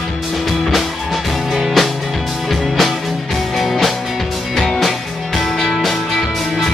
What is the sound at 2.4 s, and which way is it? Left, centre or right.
Music, centre.